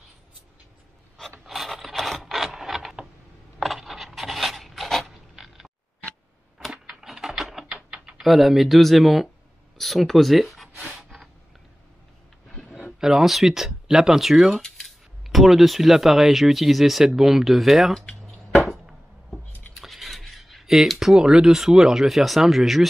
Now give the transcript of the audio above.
Voilà, mes deux aimants sont posés. Alors ensuite, la peinture. Pour le dessus de l'appareil, je vais utiliser cette bombe de verre. Et pour le dessous, alors je vais faire simple, je vais juste